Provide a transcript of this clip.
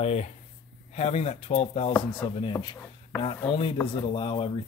By having that 12 thousandths of an inch, not only does it allow everything